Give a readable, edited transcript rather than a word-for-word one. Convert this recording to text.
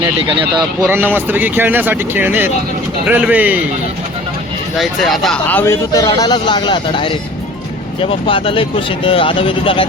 या ठिकाणी आता पोरांना मस्तपैकी खेळण्यासाठी खेळणे आहेत. रेल्वे जायचंय आता. हा वेदू तर रडायलाच लागला आता डायरेक्ट. ते बाप्पा आता लय खुश येतं. आता वेदूला काय.